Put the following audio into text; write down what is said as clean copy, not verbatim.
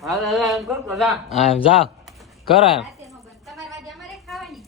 હાલ હાલ એમ કર જા. હા, એમ જાઓ કરો એમ. રાતે નો બને. તમારે વાજે અમારે ખાવાની.